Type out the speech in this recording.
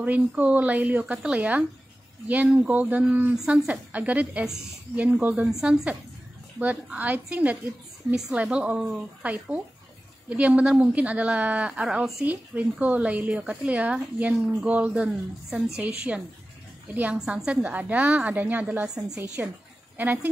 Rhyncholaeliocattleya Yen Golden Sunset. I got it as Yen Golden Sunset, but I think that it's mislabeled or typo. Jadi yang benar mungkin adalah RLC Rhyncholaeliocattleya Yen Golden Sensation. Jadi yang sunset nggak ada, adanya adalah Sensation. And I think